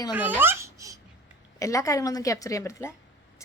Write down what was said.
കാര്യങ്ങളൊന്നുമല്ല, എല്ലാ കാര്യങ്ങളൊന്നും ക്യാപ്ചർ ചെയ്യാൻ പറ്റില്ല.